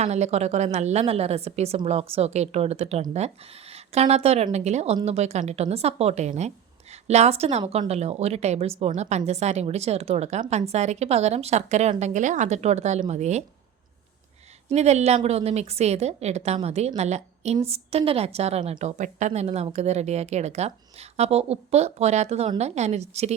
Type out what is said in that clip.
ചാനലിൽ കുറേ കുറേ നല്ല നല്ല റെസിപ്പീസും ബ്ലോഗ്സും ഒക്കെ ഇട്ട് കൊടുത്തിട്ടുണ്ട്. കാണാത്തവരുണ്ടെങ്കിൽ ഒന്ന് പോയി കണ്ടിട്ടൊന്ന് സപ്പോർട്ട് ചെയ്യണേ. ലാസ്റ്റ് നമുക്കുണ്ടല്ലോ 1 ടേബിൾ സ്പൂണ് പഞ്ചസാരയും കൂടി ചേർത്ത് കൊടുക്കാം. പഞ്ചസാരയ്ക്ക് പകരം ശർക്കര ഉണ്ടെങ്കിൽ അതിട്ട് കൊടുത്താലും മതിയേ. ഇനി ഇതെല്ലാം കൂടി ഒന്ന് മിക്സ് ചെയ്ത് എടുത്താൽ മതി. നല്ല ഇൻസ്റ്റന്റ് ഒരു അച്ചാറാണ് കേട്ടോ. പെട്ടെന്ന് തന്നെ നമുക്കിത് റെഡിയാക്കി എടുക്കാം. അപ്പോൾ ഉപ്പ് പോരാത്തത് കൊണ്ട് ഞാൻ ഇച്ചിരി